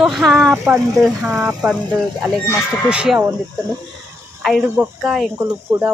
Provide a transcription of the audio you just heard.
ಹಾ ಪಂದ್ ಹಾ ಪಂದ್ ಅಲೆಗ್ ಮಸ್ತ್ ಖುಷಿ ಆವೊಂದಿತ್ತುಂಡು. ಐಡ್ ಬೊಕ್ಕ ಎಂಕುಲು ಕೂಡ.